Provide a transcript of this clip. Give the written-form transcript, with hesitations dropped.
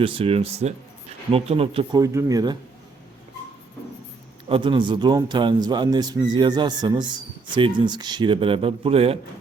Gösteriyorum size. Nokta nokta koyduğum yere adınızı, doğum tarihinizi ve anne isminizi yazarsanız sevdiğiniz kişiyle beraber buraya.